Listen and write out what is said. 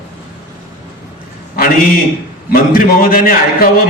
आणि मंत्री महोदयाने ऐकावं.